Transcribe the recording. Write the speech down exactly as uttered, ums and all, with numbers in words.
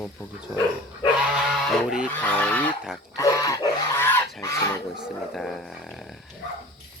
보기 좋아요. 오리, 거위, 닭, 토끼 잘 지내고 있습니다.